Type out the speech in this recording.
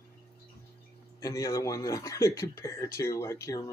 And the other one that I'm going to compare to, I can't remember.